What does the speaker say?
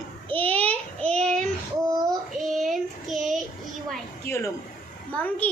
MONKEY। কি হলো? মাংকি।